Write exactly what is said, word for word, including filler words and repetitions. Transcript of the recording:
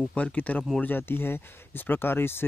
ऊपर की तरफ मुड़ जाती है। इस प्रकार इस।